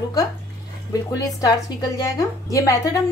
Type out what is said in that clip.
का बिल्कुल ही स्टार्च निकल जाएगा। ये मेथड हम।